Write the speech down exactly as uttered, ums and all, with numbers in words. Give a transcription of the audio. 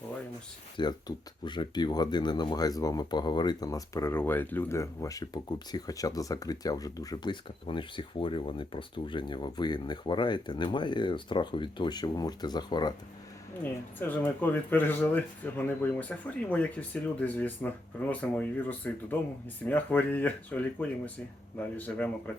Ховаємось. Я тут вже півгодини намагаюся з вами поговорити, нас переривають люди, ваші покупці, хоча до закриття вже дуже близько. Вони ж всі хворі, вони простужені. Ви не хвораєте, немає страху від того, що ви можете захворати? Ні, це вже ми ковід пережили, цього не боїмося. Хворіємо, як і всі люди, звісно. Приносимо і віруси додому, і сім'я хворіє, що лікуємося і далі живемо, працюємо.